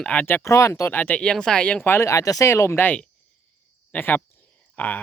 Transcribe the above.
อาจจะคร่อนต้นอาจจะเอียงซ้ายเอียงขวาหรืออาจจะเซ่ลมได้ นะครับ